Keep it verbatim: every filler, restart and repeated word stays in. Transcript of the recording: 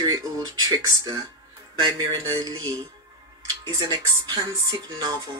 Old Trickster by Myrna Lee is an expansive novel.